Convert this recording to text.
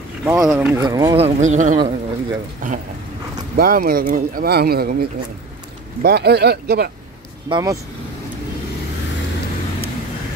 Vamos a comenzar, vamos a comenzar, vamos a comenzar. Vamos a comenzar, vamos a comenzar. ¿Qué va? Vamos.